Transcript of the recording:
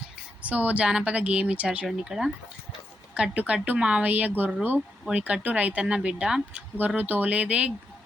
So జానపద game ఇచ్చారు చూడండి ఇక్కడ. కట్టు కట్టు మావయ్య గొర్రు, ఒడికట్టు రైతన్న బిడ్డ, గొర్రు తోలేదే.